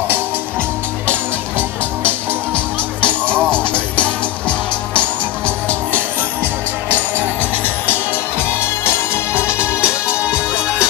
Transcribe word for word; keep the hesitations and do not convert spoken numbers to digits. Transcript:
Oh, baby.